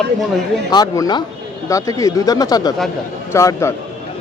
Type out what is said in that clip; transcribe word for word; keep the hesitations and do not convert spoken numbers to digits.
আট মন না? দাঁতে কি দুই দাঁত না চার দাঁত? চার দাঁত।